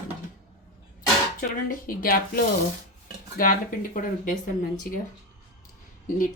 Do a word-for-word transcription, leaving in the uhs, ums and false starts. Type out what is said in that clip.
చూడండి, ఈ గ్యాప్లో గారెల పిండి కూడా రుబ్బేస్తాను మంచిగా.